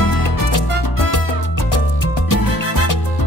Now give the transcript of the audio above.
(no speech)